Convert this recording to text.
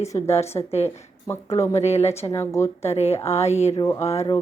ಸುಧಾರಿಸುತ್ತೆ. ಮಕ್ಕಳು ಮರಿ ಎಲ್ಲ ಚೆನ್ನಾಗಿ ಓದ್ತಾರೆ, ಆಯುರು ಆರೋಗ್ಯ.